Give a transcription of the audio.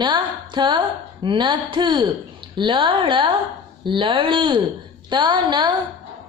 ન થ નથ, લ ળ લળ, ત ન.